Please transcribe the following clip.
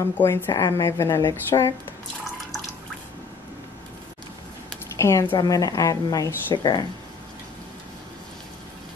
I'm going to add my vanilla extract and I'm going to add my sugar.